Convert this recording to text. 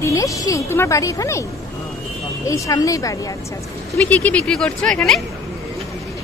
দীনেশ সিং, তোমার বাড়ি এখানেই? এই সামনেই বাড়ি। আচ্ছা আচ্ছা, তুমি কি কি বিক্রি করছো এখানে?